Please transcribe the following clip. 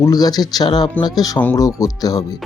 ফুল গাছের চারা আপনাকে সংগ্রহ করতে হবে।